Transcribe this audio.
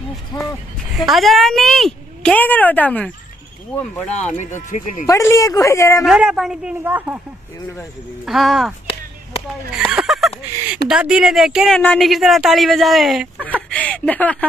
आजा नानी, क्या करो तम? वो बड़ा हमें तो छिकली। पढ़ लिए कोई जरा मेरा पानी पीने का। हाँ। दादी ने देख के ना नानी की तरह ताली बजावे।